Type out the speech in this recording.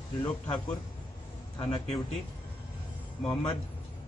त्रिलोक ठाकुर थाना केवटी, मोहम्मद।